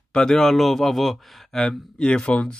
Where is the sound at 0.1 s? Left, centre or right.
Centre.